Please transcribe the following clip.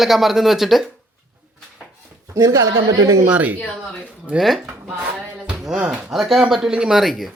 അലക്കാൻ പറഞ്ഞെന്ന് വെച്ചിട്ട് നിനക്ക് അലക്കാൻ പറ്റൂലെങ്കിൽ മാറി. ആ, അലക്കാൻ പറ്റൂലെങ്കിൽ മാറിക്ക്.